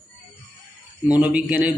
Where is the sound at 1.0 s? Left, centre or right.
Centre.